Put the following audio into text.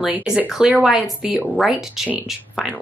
Is it clear why it's the right change, finally?